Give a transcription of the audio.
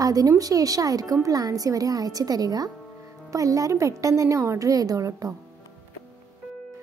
അതിനും ശേഷമായിരിക്കും പ്ലാന്റ്സ് ഇവർ അയച്ചു തരിക. അപ്പോൾ എല്ലാവരും പെട്ടെന്ന് തന്നെ ഓർഡർ ചെയ്തോളൂ കേട്ടോ.